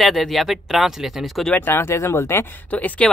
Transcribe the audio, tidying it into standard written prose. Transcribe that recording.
या फिर ट्रांसलेशन, इसको जो है ट्रांसलेशन बोलते हैं। तो इसके